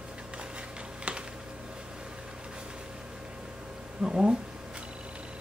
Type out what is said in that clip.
That one.